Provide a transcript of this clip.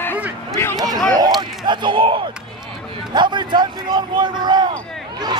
That's a ward! That's a ward! How many times did you let him wave around?